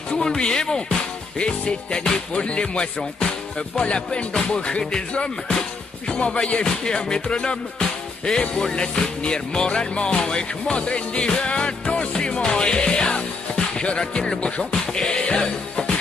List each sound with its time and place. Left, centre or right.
0.4 s speech: centre
1.4 s music: left
3.0 s music: centre; by 12.1 s left
12.1 s music: left